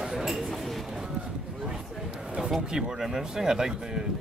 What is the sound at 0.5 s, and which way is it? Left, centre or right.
Clink, centre.